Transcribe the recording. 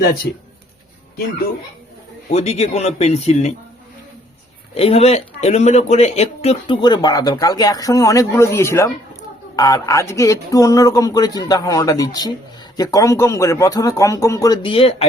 আছে, কিন্তু ওদিকে কোনো পেন্সিল নেই। এইভাবে এলোমেলো করে একটু একটু করে বাড়াতে হবে। কালকে একসঙ্গে অনেকগুলো দিয়েছিলাম, আর আজকে একটু অন্যরকম করে চিন্তা ভাবনাটা দিচ্ছি যে কম কম করে, প্রথমে কম কম করে দিয়ে।